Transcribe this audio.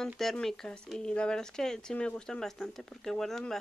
Térmicas y la verdad es que sí me gustan bastante porque guardan